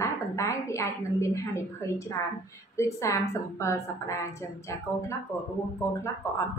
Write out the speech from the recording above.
ដែរ ប៉ុន្តែវាអាចនឹងមានហានិភ័យច្រើនដូច37សប្តាហ៍អញ្ចឹងចា កូនខ្លះក៏រស់ កូនខ្លះក៏អត់។